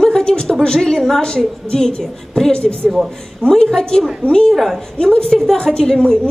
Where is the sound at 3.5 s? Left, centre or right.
Centre.